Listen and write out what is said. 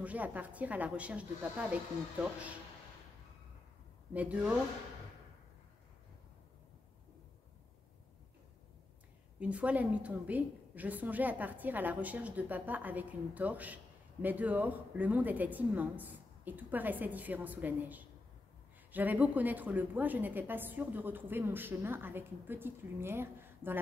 Songeais à partir à la recherche de papa avec une torche, mais dehors, une fois la nuit tombée, je songeais à partir à la recherche de papa avec une torche, mais dehors, le monde était immense et tout paraissait différent sous la neige. J'avais beau connaître le bois, je n'étais pas sûre de retrouver mon chemin avec une petite lumière dans la